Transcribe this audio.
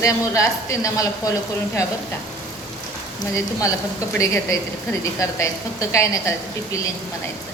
इंस्टाग्रामवर असते ना, मला फॉलो करून ठेवा बरं का, म्हणजे तुम्हाला पण कपडे घेता येतील, खरेदी करता येईल. फक्त काय नाही करायचं, PP link म्हणायचं.